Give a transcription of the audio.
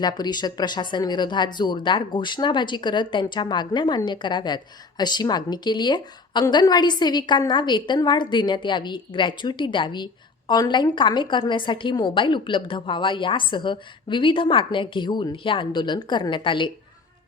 परिषद प्रशासन विरोधात जोरदार घोषणाबाजी करत त्यांच्या मागण्या मान्य कराव्यात अशी मागणी केली आहे. अंगणवाडी सेविकांना वेतनवाढ देण्यात यावी, ग्रॅच्युइटी द्यावी, ऑनलाईन कामे करण्यासाठी मोबाईल उपलब्ध व्हावा यासह विविध मागण्या घेऊन हे आंदोलन करण्यात आले.